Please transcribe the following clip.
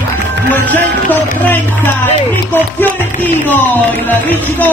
230 Enrico Fiorentino, il vincitore.